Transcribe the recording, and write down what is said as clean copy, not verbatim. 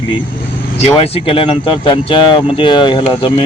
KYC केल्यानंतर त्यांच्या म्हणजे ह्याला जमीन.